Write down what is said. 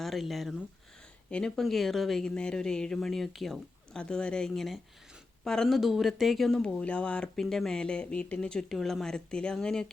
കയറാറില്ലായിരുന്നു. ഇനിയിപ്പം കയറുക വൈകുന്നേരം ഒരു 7 മണിയൊക്കെ ആവും. അതുവരെ ഇങ്ങനെ പറന്ന് ദൂരത്തേക്കൊന്നും പോവില്ല. വാർപ്പിന്റെ മേലെ വീട്ടിന് ചുറ്റുമുള്ള മരത്തിൽ അങ്ങനെയൊക്കെ.